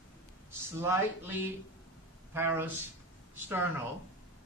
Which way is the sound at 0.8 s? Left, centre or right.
Centre.